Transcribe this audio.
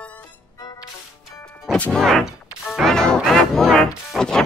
What's more? I don't know, I have more. Like